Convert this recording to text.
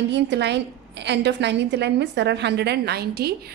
19th line, end of 19th line means there are 190